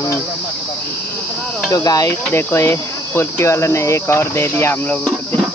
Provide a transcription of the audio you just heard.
तो गाइस देखो ये फुल्की वाला ने एक और दे दिया हम लोगों को।